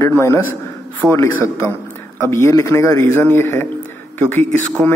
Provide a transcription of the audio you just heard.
Minus 4 लिख सकता हूँ। अब ये लिखने का रीज़न ये है क्योंकि इसको मैं